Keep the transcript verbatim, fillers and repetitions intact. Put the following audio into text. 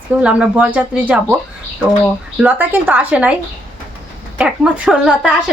আজকে হলো আমরা বরযাত্রী যাব। তো লতা কিন্তু আসে নাই, একমাত্র লতা আসে।